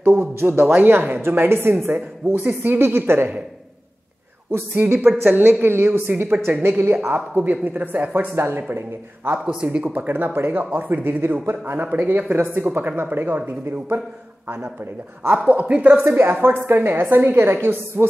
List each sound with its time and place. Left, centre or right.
0.0 s speech: right
4.5 s speech: right
15.7 s a woman's voice: centre
16.0 s speech: right